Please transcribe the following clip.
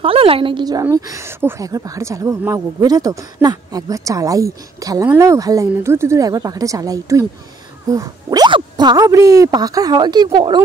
ভালো লাগে না কিছু। আমি একবার পাখাটা চালাবো, মা বকবে না তো? না একবার চালাই, খেলনা মেলাও ভালো লাগে না, দূর দূর দূর একবার পাখাটা চালাই তুই। ওরে বাপরে, পাখার হাওয়া কি গরম।